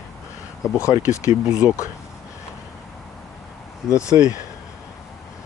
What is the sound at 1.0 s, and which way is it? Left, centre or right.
Speech, left.